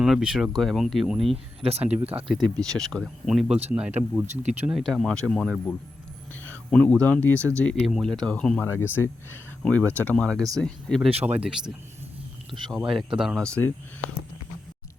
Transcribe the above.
বিশেষজ্ঞ এবং কি উনি এটা সায়েন্টিফিক আকৃতি বিশ্বাস করে। উনি বলছেন না, এটা বুঝছেন কিছু না, এটা মানুষের মনের ভুল। উনি উদাহরণ দিয়েছে যে এই মহিলাটা এখন মারা গেছে, ওই বাচ্চাটা মারা গেছে, এবারে সবাই দেখছে, তো সবাই একটা ধারণা আছে।